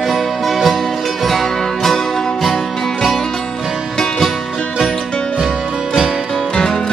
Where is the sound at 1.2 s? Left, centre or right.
Centre.